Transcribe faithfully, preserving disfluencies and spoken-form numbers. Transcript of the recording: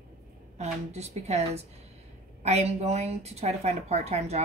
Um, just because I am going to try to find a part-time job.